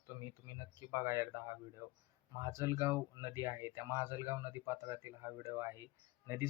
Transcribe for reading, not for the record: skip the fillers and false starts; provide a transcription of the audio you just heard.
तुम्ही तुम्ही नक्की बघा एकदा हा व्हिडिओ. माजलगाव नदी आहे, त्या माजलगाव नदी पात्रातील हा व्हिडिओ आहे. नदी.